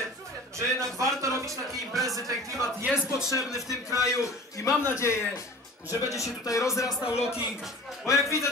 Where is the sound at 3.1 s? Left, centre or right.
Left.